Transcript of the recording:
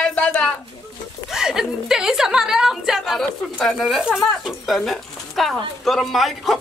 दादा। ते समारे हम जाता। अरे सुनता है ना रे, सुनता है ना। का हो? तोर माइक।